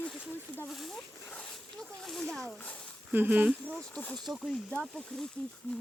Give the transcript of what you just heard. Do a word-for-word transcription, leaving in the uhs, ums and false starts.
Ми пішли сюди вглуб, ну, коли гуляли. Угу. Там просто кусок льда, покритий.